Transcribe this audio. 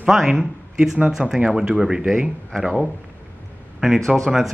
Fine. It's not something I would do every day at all. And it's also not